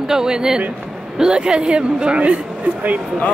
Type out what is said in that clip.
Going in. Look at him going. It's painful.